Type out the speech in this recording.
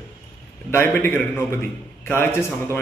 Diabetic retinopathy, കാഴ്ച സംബന്ധമായ.